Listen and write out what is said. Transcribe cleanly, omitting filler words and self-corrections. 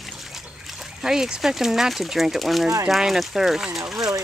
How do you expect them not to drink it when they're dying of thirst? I know, really.